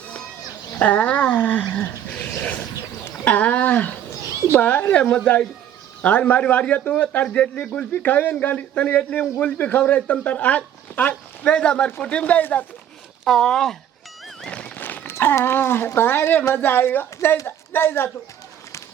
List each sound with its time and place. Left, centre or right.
0.8 s a man's voice: centre
13.2 s speech: centre
14.4 s neigh: centre
14.8 s a sound: left
15.4 s speech: left